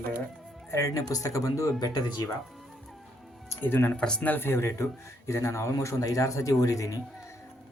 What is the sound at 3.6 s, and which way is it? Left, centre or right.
Speech, left.